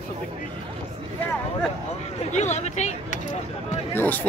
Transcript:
You levitate? Yo, it's